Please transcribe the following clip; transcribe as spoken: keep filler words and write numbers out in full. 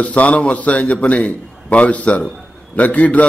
స్థానం వస్తాయని చెప్పని భావిస్తారు. Lucky draw.